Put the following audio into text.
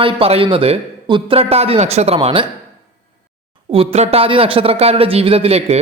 പറയുന്നത് ഉത്രട്ടാതി നക്ഷത്രമാണ്. ഉത്രട്ടാതി നക്ഷത്രക്കാരുടെ ജീവിതത്തിലേക്ക്